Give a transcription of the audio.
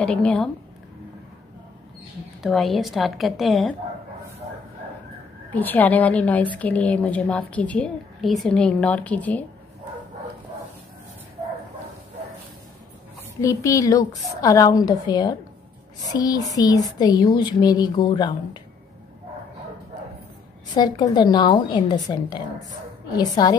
करेंगे हम। तो आइए स्टार्ट करते हैं। पीछे आने वाली नॉइज़ के लिए मुझे माफ़ कीजिए, प्लीज़ उन्हें इग्नोर कीजिए। Lipi looks around the fair. She sees the huge merry go round. Circle the noun in the sentence. ये सारे